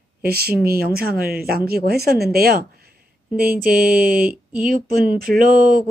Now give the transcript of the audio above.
열심히 영상을 남기고 했었는데요. 근데 이제 이웃분 블로그.